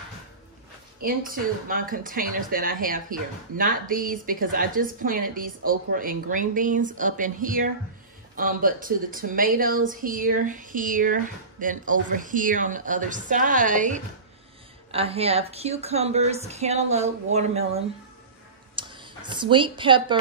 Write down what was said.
Into my containers that I have here. Not these, because I just planted these okra and green beans up in here. But to the tomatoes here, here, then over here on the other side, I have cucumbers, cantaloupe, watermelon, sweet pepper.